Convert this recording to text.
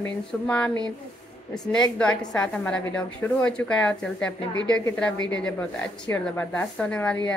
आमीन सुम्मा आमीन। इस नेक दुआ के साथ हमारा व्लॉग शुरू हो चुका है और चलते हैं अपनी वीडियो की तरफ। वीडियो जब बहुत अच्छी और ज़बरदस्त होने वाली है।